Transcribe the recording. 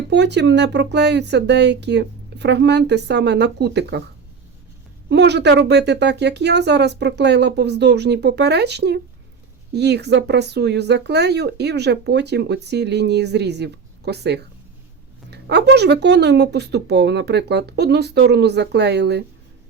Потім не проклеються деякі фрагменти саме на кутиках. Можете робити так, як я зараз проклеїла повздовжні поперечні, їх запрасую, заклею і вже потім оці лінії зрізів косих. Або ж виконуємо поступово, наприклад, одну сторону заклеїли.